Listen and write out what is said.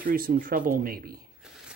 Through some trouble, maybe.